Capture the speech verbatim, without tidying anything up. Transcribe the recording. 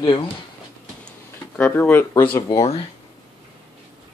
Do grab your reservoir.